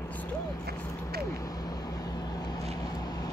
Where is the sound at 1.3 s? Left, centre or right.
Left.